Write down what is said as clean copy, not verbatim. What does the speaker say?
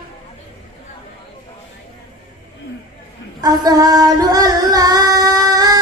Asyhadu an la.